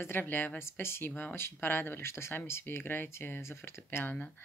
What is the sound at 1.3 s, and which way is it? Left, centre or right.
Speech, left.